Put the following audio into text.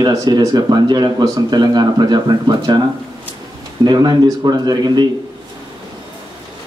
సీరియస్గా పనిచేయడం కోసం తెలంగాణ ప్రజాఫ్రంట్ పక్షాన నిర్ణయం తీసుకోవడం జరిగింది.